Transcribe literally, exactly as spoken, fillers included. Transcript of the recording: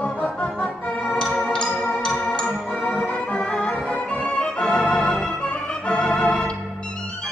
(no speech)